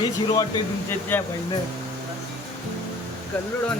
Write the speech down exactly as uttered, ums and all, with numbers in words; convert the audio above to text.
मीच हिरो वाटतोय तुमच्या त्या बहिण. कल्लू.